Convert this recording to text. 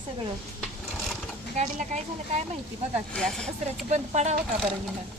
सगळं. गाडीला काय झालं काय माहिती. बघा की असं दसऱ्याचं बंद पडावं का बरं हिनं?